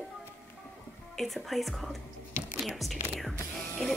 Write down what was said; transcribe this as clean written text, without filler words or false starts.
It's a place called Amsterdam, and it